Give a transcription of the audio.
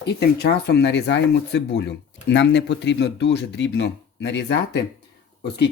І тим часом нарізаємо цибулю. Нам не потрібно дуже дрібно нарізати, оскільки